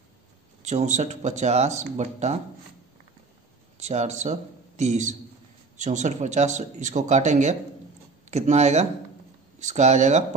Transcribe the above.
6450 बट्टा 430, 6450 इसको काटेंगे कितना आएगा, इसका आ जाएगा।